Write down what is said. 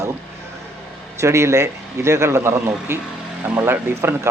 ചെടിയിലെ ഇലകളുടെ നിറം നോക്കി നമ്മൾ ഡിഫറെൻറ്റ്.